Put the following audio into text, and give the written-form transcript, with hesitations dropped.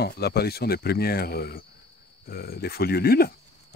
L'apparition des premières des foliolules.